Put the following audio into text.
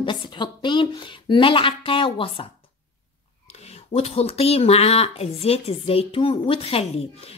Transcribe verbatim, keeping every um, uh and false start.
بس تحطين ملعقة وسط وتخلطيه مع زيت الزيتون وتخليه.